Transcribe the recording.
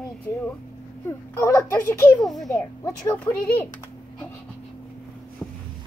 We do? Oh, look, there's a cave over there. Let's go put it in.